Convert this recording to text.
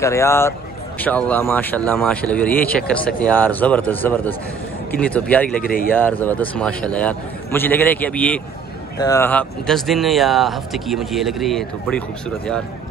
कर यार, माशाअल्लाह माशाअल्लाह माशाअल्लाह, ये चेक कर सकते हैं यार, ज़बरदस्त ज़बरदस्त, कितनी तो प्यारी लग रही है यार, ज़बरदस्त माशाअल्लाह यार। मुझे लग रहा है कि अब ये 10 दिन या हफ्ते की मुझे ये लग रही है, तो बड़ी खूबसूरत यार।